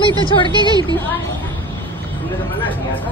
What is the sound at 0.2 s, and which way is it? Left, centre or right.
Speech, left.